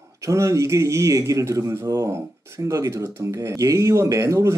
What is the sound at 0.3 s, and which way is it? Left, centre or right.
Speech, right.